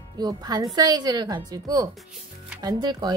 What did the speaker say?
요 반 사이즈를 가지고 만들 거예요.